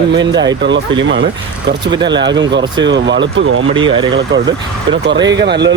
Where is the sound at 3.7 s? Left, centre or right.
Centre.